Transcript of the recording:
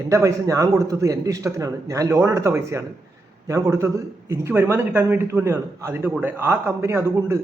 എന്റെ പൈസ ഞാൻ കൊടുത്തത് എന്റെ ഇഷ്ടത്തിനാണ്, ഞാൻ ലോൺ എടുത്ത പൈസയാണ് ഞാൻ കൊടുത്തത്, എനിക്ക് വരുമാനം കിട്ടാൻ വേണ്ടിയിട്ട് തന്നെയാണ്. അതിന്റെ കൂടെ ആ കമ്പനി അതുകൊണ്ട്